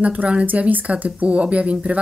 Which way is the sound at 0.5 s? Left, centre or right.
Right.